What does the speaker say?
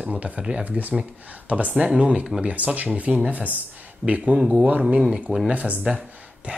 متفرقة في جسمك؟ طب أثناء نومك ما بيحصلش ان في نفس بيكون جوار منك والنفس ده؟